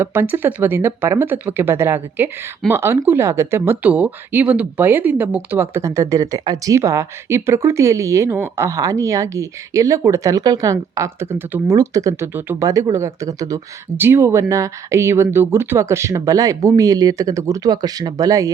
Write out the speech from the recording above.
ಪಂಚತತ್ವದಿಂದ ಪರಮತತ್ವಕ್ಕೆ ಬದಲಾಗಕ್ಕೆ ಅನುಕೂಲ ಆಗುತ್ತೆ ಮತ್ತು ಈ ಒಂದು ಭಯದಿಂದ ಮುಕ್ತವಾಗ್ತಕ್ಕಂಥದ್ದಿರುತ್ತೆ. ಆ ಜೀವ ಈ ಪ್ರಕೃತಿಯಲ್ಲಿ ಏನು ಹಾನಿಯಾಗಿ ಎಲ್ಲ ಕೂಡ ತಲ್ಕಳ್ಕ ಆಗ್ತಕ್ಕಂಥದ್ದು, ಮುಳುಗ್ತಕ್ಕಂಥದ್ದು ಅಥವಾ ಬಾಧೆಗೊಳಗಾಗ್ತಕ್ಕಂಥದ್ದು, ಜೀವವನ್ನು ಈ ಒಂದು ಗುರುತ್ವಾಕರ್ಷಣ ಬಲ, ಭೂಮಿಯಲ್ಲಿ ಇರ್ತಕ್ಕಂಥ ಗುರುತ್ವಾಕರ್ಷಣ ಬಲ.